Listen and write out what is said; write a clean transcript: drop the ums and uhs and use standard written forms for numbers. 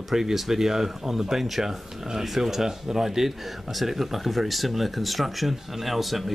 Previous video on the Bencher filter that I did, I said it looked like a very similar construction, and Al sent me